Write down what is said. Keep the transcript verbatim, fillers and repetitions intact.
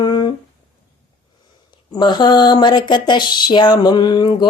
महामरकतश्यामं।